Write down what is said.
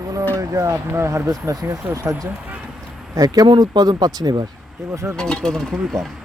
এগুলো ওই যে আপনার হারভেস্ট মেশিন আছে, ওর সাহায্যে। হ্যাঁ, কেমন উৎপাদন পাচ্ছেন এবার? এবছর উৎপাদন খুবই কম।